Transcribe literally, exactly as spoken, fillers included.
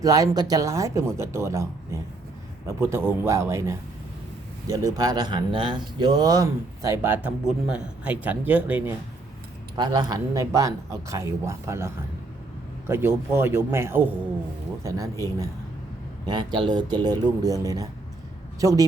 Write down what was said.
ร้ายมันก็จะร้ายไปหมดกับตัวเราเนี่ย พระพุทธองค์ว่าไว้นะ อย่าลืมพระอรหันต์นะโยมใส่บาตรทำบุญมาให้ฉันเยอะเลยเนี่ย พระอรหันต์ในบ้านเอาไข่วะพระอรหันต์ ก็โยมพ่อโยมแม่โอ้โหแต่นั้นเองนะ นะเจริญเจริญรุ่งเรืองเลยนะ โชคดี